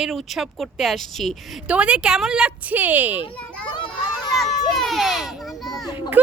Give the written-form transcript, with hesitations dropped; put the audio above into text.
উৎসব করতে আসছি। তোমাদের কেমন লাগছে?